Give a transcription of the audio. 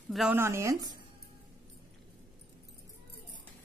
Brown onions.